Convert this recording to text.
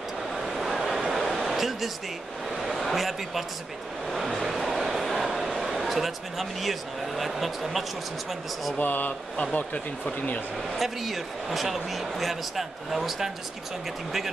Till this day, we have been participating. So that's been how many years now? I'm not sure since when this is. Over about 13, 14 years. Every year, mashallah, we have a stand, and our stand just keeps on getting bigger.